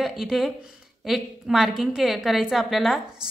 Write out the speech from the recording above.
इथे एक मार्किंग करायचं आपल्याला.